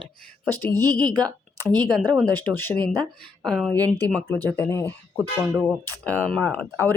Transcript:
First ಈಗೀಗ ಈಗಂದರೆ ಒಂದಷ್ಟು ವರ್ಷದಿಂದ ಹೆಂಡ್ತಿ ಮಕ್ಳ ಜೊತೆಯೇ ಕೂತ್ಕೊಂಡು ಅವ್ರಿಗೆ.